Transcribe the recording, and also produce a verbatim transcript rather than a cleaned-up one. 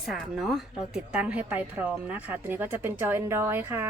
สาม เนาะเราติดตั้งให้ไปพร้อมนะคะ ตัวนี้ก็จะเป็นจอ Android ค่ะ